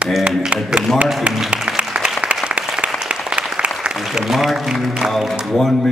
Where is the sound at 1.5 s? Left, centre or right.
Centre.